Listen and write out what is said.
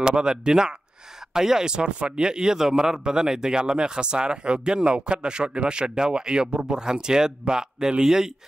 Labada dhinac ayaa is-hor fadhiya, iyadoo marar badan ay dagaalameen, khasaare xoogganna uu ka dhasho, dhimasha, dhaawac iyo burbur hantiyeed baa dhaliyey.